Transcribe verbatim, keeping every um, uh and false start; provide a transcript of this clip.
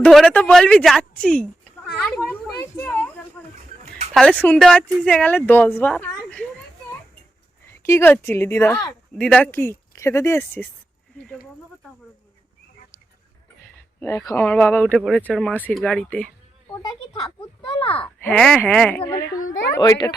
ধরে তো বলবি যাচ্ছি, তাহলে শুনতে পাচ্ছিস সেকালে দশ বার। কি করছিলি দিদা? দিদা কি খেতে দিয়ে এসছিস? দেখো আমার বাবা উঠে পড়েছে ওর মাসির গাড়িতে। ওটা কি ঠাকুরতলা? হ্যাঁ হ্যাঁ, ওইটা।